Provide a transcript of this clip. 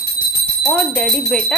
ओ daddy बेटा।